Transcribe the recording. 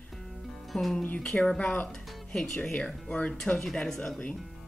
Whom you care about hates your hair or tells you that it's ugly.